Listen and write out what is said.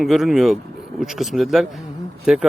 Görünmüyor uç kısmı dediler. Tekrar.